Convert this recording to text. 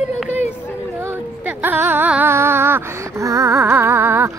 들어갈 순 없다.